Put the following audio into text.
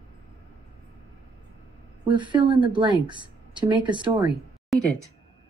We'll fill in the blanks to make a story. Read it.